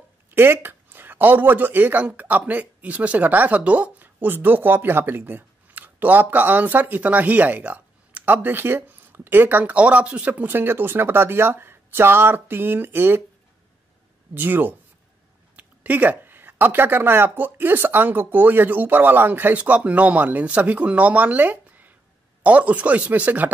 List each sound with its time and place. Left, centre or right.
0.3 s a man's voice: right
14.3 s a man's voice: right